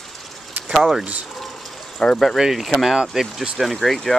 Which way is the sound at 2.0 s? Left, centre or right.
Centre.